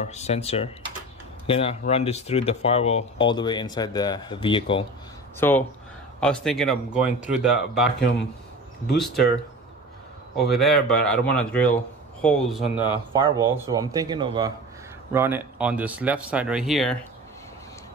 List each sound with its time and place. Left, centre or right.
0.0 s speech: left
5.4 s a man's voice: centre
10.5 s a man's voice: centre
12.6 s speech: centre
13.2 s a man's voice: centre